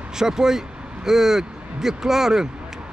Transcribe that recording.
Și apoi declară.